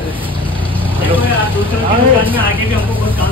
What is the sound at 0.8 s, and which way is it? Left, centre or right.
Speech, centre.